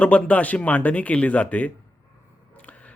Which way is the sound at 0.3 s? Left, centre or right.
Left.